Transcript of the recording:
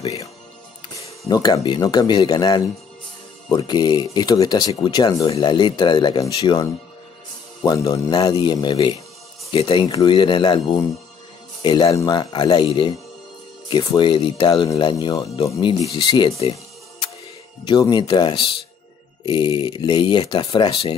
Veo. No cambies, no cambies de canal, porque esto que estás escuchando es la letra de la canción Cuando Nadie Me Ve, que está incluida en el álbum El Alma al Aire, que fue editado en el año 2017. Yo mientras leía esta frase,